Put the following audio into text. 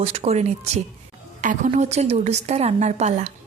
Roast করে নিচ্ছি। এখন হচ্ছে লুডুসটা রান্নার পালা।